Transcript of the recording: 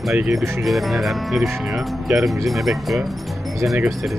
İlgili düşünceleri neler, ne düşünüyor, yarın bizi ne bekliyor, bize ne gösterecek.